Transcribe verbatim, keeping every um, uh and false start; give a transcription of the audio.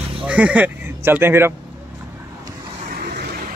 चलते हैं फिर अब।